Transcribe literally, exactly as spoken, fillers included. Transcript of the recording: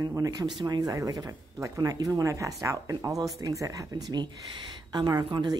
When it comes to my anxiety, like if I, like when I, even when I passed out and all those things that happened to me, um, or I've gone to the